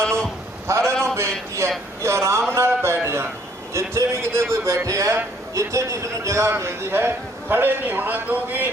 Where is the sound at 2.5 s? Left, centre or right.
Right.